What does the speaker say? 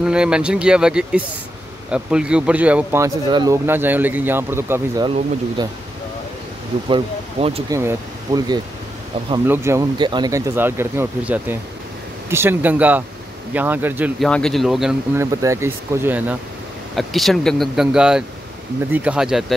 उन्होंने मेंशन किया हुआ है कि इस पुल के ऊपर जो है वो 5 से ज़्यादा लोग ना जाएँ, लेकिन यहाँ पर तो काफ़ी ज़्यादा लोग मौजूद हैं जो ऊपर पहुँच चुके हुए हैं पुल के। अब हम लोग जो है उनके आने का इंतज़ार करते हैं और फिर जाते हैं। किशन गंगा, यहाँ के जो लोग हैं उन्होंने बताया कि इसको जो है ना किशन गंगा नदी कहा जाता है।